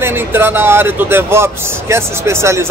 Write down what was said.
Querendo entrar na área do DevOps, quer se especializar?